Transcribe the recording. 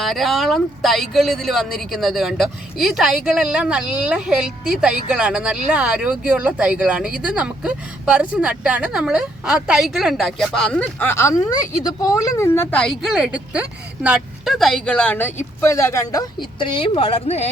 ധാരാളം തൈകൾ ഇതിൽ വന്നിരിക്കുന്നത് കണ്ടോ. ഈ തൈകളെല്ലാം നല്ല ഹെൽത്തി തൈകളാണ്, നല്ല ആരോഗ്യമുള്ള തൈകളാണ്. ഇത് നമുക്ക് പറിച്ച് നട്ടാണ് നമ്മൾ ആ തൈകളുണ്ടാക്കി. അപ്പോൾ അന്ന് ഇതുപോലെ നിന്ന തൈകളെടുത്ത് നട്ട തൈകളാണ് ഇപ്പോൾ ഇതാ കണ്ടോ ഇത്രയും വളർന്ന്.